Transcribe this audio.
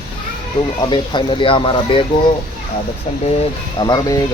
તો અમે ફાઇનલી આ મારા બેગો, આ દક્ષણ બેગ, આ મારો બેગ.